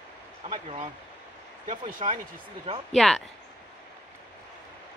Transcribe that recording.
I might be wrong. It's definitely shiny. Did you see the jump? Yeah.